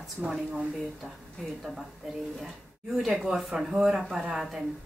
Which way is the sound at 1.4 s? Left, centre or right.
Centre.